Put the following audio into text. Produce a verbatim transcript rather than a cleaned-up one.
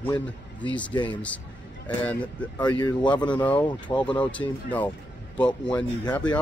Win these games. And are you eleven and oh, twelve and oh team? No. But when you have the